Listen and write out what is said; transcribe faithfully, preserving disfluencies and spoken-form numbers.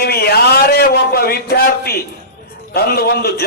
ಯಾರೇ ಒಬ್ಬ ವಿದ್ಯಾರ್ಥಿ ತಂದು ಒಂದು.